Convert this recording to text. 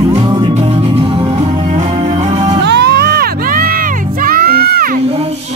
오늘 밤에.